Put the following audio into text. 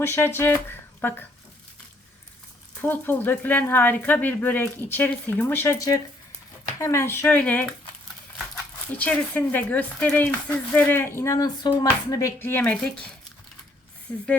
Yumuşacık. Bakın. Pul pul dökülen harika bir börek. İçerisi yumuşacık. Hemen şöyle içerisini de göstereyim sizlere. İnanın soğumasını bekleyemedik. Sizler